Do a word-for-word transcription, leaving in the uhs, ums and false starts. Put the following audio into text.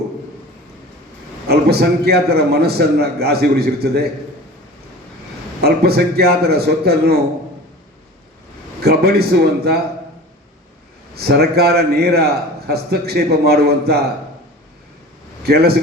ಅಲ್ಪಸಂಖ್ಯಾತರ ಮನಸ್ಸನ್ನು ಘಾಸಿಗೊಳಿಸಿರುತ್ತದೆ. ಅಲ್ಪಸಂಖ್ಯಾತರ ಸ್ವತ್ತನ್ನು ಕಬಳಿಸುವಂಥ, ಸರ್ಕಾರ ನೇರ ಹಸ್ತಕ್ಷೇಪ ಮಾಡುವಂಥ ಕೆಲಸ.